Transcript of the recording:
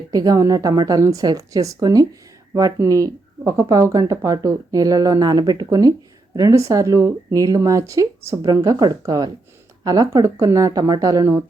గట్టిగా ఉన్న టమాటాలను సెలెక్ట్ చేసుకొని వాటిని ఒక పావు గంట పాటు నీళ్ళలో నానబెట్టుకొని 2 సార్లు నీళ్లు మార్చి శుభ్రంగా కడుక్కోవాలి. అలా కడుక్కున్న టమాటాలను.